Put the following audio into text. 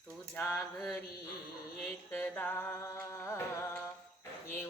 तुझ्या घरी एकदा. येऊ.